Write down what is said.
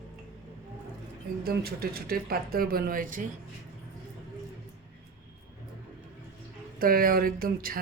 एकदम छोटे छोटे पातळ बनवायचे. तळल्यावर एकदम छान.